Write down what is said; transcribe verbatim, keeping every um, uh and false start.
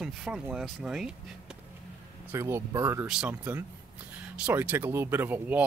Some fun last night. It's like a little bird or something. So I take a little bit of a walk.